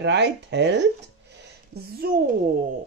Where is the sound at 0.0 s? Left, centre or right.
Right.